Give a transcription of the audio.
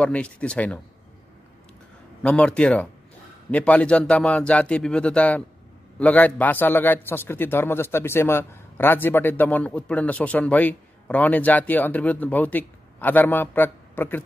पर्ने स्थिति छैन। नम्बर 13, नेपाली जनतामा जातीय विविधता लगायत भाषा लगायत संस्कृति धर्म जस्ता विषयमा राज्यबाटै दमन, उत्पीडन र शोषण भई रहने जातीय अन्तर्विरोध भौतिक आधारमा।